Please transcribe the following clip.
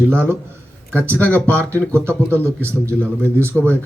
జిల్లాలో ఖచ్చితంగా పార్టీని కొత్త పుంతలు దొక్కిస్తాం. జిల్లాలో మేము తీసుకోబోయే.